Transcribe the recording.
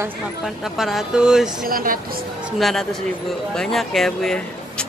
800, 900. 900 ribu. Banyak ya Bu ya.